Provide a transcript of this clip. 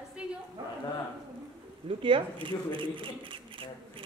Look here.